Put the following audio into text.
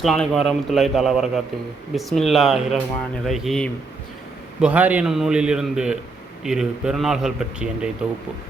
அஸ்ஸலாமு அலைக்கும் வரஹ்மத்துல்லாஹி தஆலா வரகாத்துஹு. பிஸ்மில்லாஹிர் ரஹ்மானிர் ரஹீம். புகாரி எனும் நூலிலிருந்து இரு பெருநாள்கள் பற்றி இன்றைய தொகுப்பு.